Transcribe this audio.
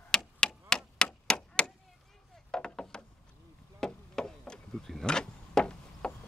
Wat doet hij nou?